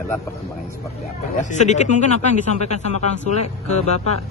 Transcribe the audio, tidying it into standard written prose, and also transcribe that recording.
Lihat perkembangannya seperti apa ya. Sedikit mungkin apa yang disampaikan sama Kang Sule ke Bapak.